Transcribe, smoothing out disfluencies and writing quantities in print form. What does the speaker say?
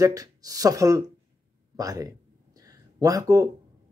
सफल पारे। उहाँको।